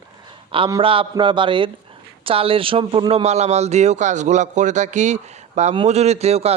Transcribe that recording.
আমরা আপনার বাড়ির চালের সম্পূর্ণ মালামাল দিয়েও কাজগুলো করে থাকি বা মজুরিতেও কাজ।